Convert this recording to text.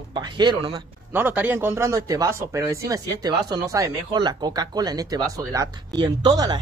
Pajero nomás. No lo estaría encontrando este vaso, pero decime si este vaso no sabe mejor la Coca-Cola en este vaso de lata. Y en toda la